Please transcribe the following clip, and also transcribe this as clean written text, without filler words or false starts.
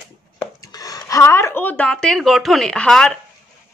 হাড় ও দাঁতের গঠনে, হাড়।